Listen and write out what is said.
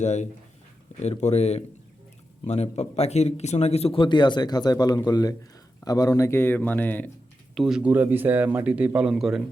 যায়। এরপরে মানে পাখির কিছু না কিছু ক্ষতি আছে খাঁচায় পালন করলে। আবার অনেকে মানে তুষ গুঁড়া বিছায় মাটিতেই পালন করেন।